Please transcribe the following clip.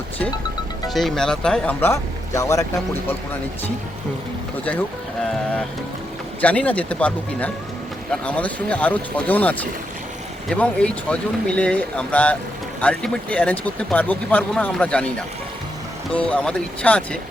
হচ্ছে, সেই মেলাটায় আমরা যাওয়ার একটা পরিকল্পনা নিচ্ছি। তো যাই হোক, জানি না যেতে পারবো কি না, কারণ আমাদের সঙ্গে আরও ছজন আছে এবং এই ছজন মিলে আমরা আলটিমেটলি অ্যারেঞ্জ করতে পারবো কি পারবো না আমরা জানি না। তো আমাদের ইচ্ছা আছে।